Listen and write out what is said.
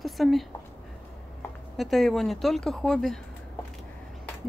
Кактусами. Это его не только хобби.